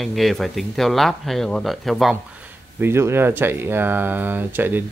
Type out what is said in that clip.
Ngành nghề phải tính theo lap hay là còn gọi theo vòng. Ví dụ như là chạy đến.